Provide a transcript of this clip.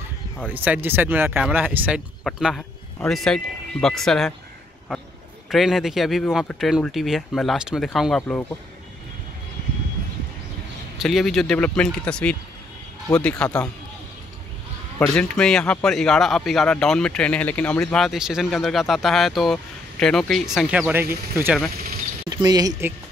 और इस साइड, जिस साइड मेरा कैमरा है, इस साइड पटना है और इस साइड बक्सर है। और ट्रेन है, देखिए अभी भी वहाँ पर ट्रेन उल्टी भी है, मैं लास्ट में दिखाऊंगा आप लोगों को। चलिए अभी जो डेवलपमेंट की तस्वीर वो दिखाता हूँ। प्रेजेंट में यहाँ पर 11 अप 11 डाउन में ट्रेनें हैं, लेकिन अमृत भारत स्टेशन के अंतर्गत आता है तो ट्रेनों की संख्या बढ़ेगी फ्यूचर में। में यही एक।